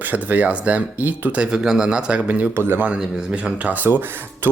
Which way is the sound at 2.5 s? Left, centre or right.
Right.